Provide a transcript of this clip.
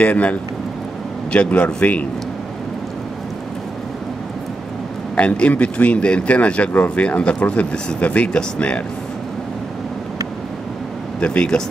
Internal jugular vein. And in between the internal jugular vein and the carotid, this is the vagus nerve. The vagus.